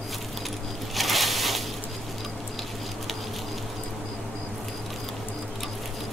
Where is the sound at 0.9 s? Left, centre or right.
Centre.